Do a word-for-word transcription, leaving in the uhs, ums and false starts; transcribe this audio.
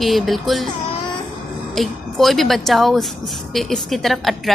कि बिल्कुल एक कोई भी बच्चा हो उस, उस पे इसकी तरफ अट्रैक्ट।